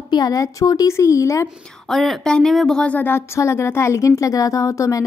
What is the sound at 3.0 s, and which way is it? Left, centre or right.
A woman's voice, left.